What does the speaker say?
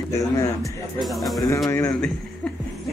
Es la presa más grande.